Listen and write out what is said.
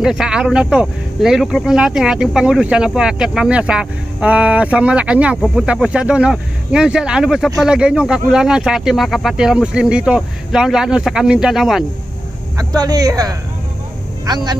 Sa araw na to, nailuklok na natin ang ating Pangulo. Siya na po aakyat mamaya sa Malacanang. Pupunta po siya doon, no? Ngayon sir, ano ba sa palagay nyo ang kakulangan sa ating mga kapatiran Muslim dito, lalo-lalo sa Kamindanawan? Actually, ang ano